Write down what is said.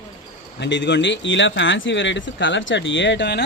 And ఇదిగోండి, ఇలా fancy varieties colour chart ఏ item అయినా.